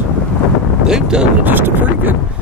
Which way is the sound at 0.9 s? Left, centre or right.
Centre.